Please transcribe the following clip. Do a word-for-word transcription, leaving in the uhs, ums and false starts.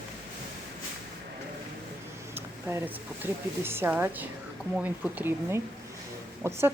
Перець по три п'ятдесят, кому він потрібний. Оце.